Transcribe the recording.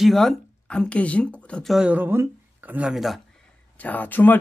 시간 함께 해주신 구독자 여러분 감사합니다. 자, 주말.